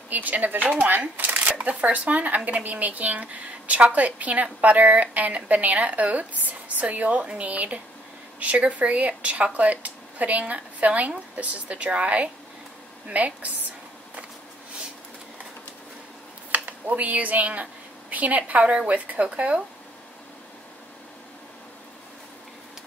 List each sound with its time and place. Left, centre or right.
0.1 s speech: right
16.5 s speech: right